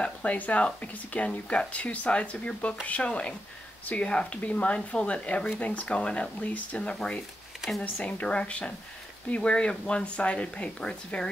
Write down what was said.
That plays out, because again, you've got two sides of your book showing, so you have to be mindful that everything's going at least in the same direction. Be wary of one-sided paper. It's very